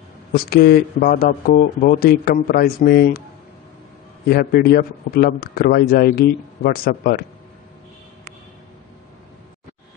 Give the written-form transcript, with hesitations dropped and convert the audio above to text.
उसके बाद आपको बहुत ही कम प्राइस में यह PDF उपलब्ध करवाई जाएगी व्हाट्सएप पर।